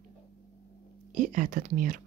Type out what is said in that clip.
И этот мир.